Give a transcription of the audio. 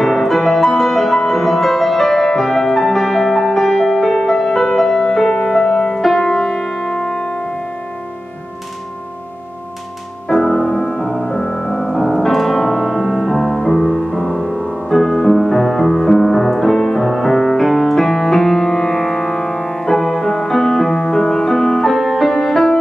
(no speech)